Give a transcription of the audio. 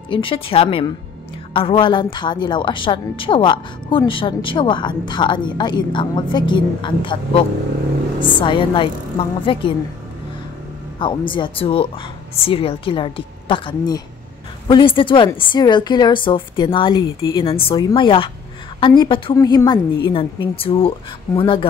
In hrethiam em? A rual an tha ni lo, a hran theuh ah, hun hran theuh ah an thah a ni. A in ang vekin an that bawk. Cyanide hmang vekin. A awmzia chu serial killer dik tak an ni. Police te chuan Serial Killers of Tenali tiin an sawi mai a. Anni pathum hi man niin an hming chu Munaga.